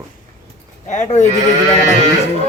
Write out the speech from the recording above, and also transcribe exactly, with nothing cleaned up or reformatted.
এটা এদিকে কেনাকাটা করতেছি।